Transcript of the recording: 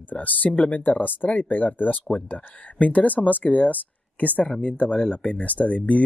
Simplemente arrastrar y pegar, te das cuenta. Me interesa más que veas que esta herramienta vale la pena, esta de InVideo.